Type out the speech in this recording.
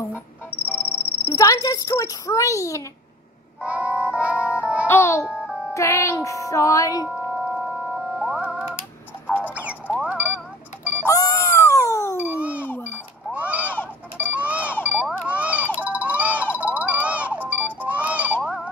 You've done this to a train! Oh, dang, son. Oh!